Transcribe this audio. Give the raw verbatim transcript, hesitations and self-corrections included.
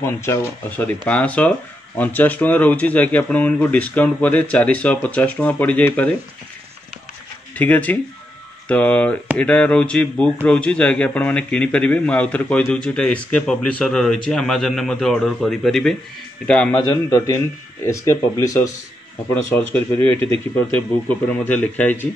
ପଞ୍ଚାବନ, ସରି, ପାଞ୍ଚଶହ ଅଣଚାଶ ଟଙ୍କା ରହୁଛି, ଯାହାକି ଆପଣମାନଙ୍କୁ ଡିସକାଉଣ୍ଟ ପରେ ଚାରିଶହ ପଚାଶ ଟଙ୍କା ପଡ଼ିଯାଇପାରେ। ଠିକ୍ ଅଛି, ତ ଏଇଟା ରହୁଛି ବୁକ୍ ରହୁଛି, ଯାହାକି ଆପଣମାନେ କିଣିପାରିବେ। ମୁଁ ଆଉ ଥରେ କହିଦେଉଛି, ଏଇଟା ଏସ୍କେ ପବ୍ଲିସର ରହିଛି। ଆମାଜନରେ ମଧ୍ୟ ଅର୍ଡ଼ର କରିପାରିବେ। ଏଇଟା Amazon dot in S K publishers ଆପଣ ସର୍ଚ୍ଚ କରିପାରିବେ। ଏଠି ଦେଖିପାରୁଥିବେ, ବୁକ୍ ଉପରେ ମଧ୍ୟ ଲେଖା ହେଇଛି।